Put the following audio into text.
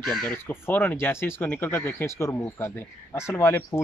के अंदर। उसको फ़ौरन जैसे इसको निकलता देखें, इसको रिमूव कर दें। असल वाले फूल।